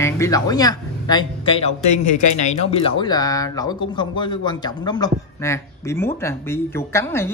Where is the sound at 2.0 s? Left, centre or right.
Left.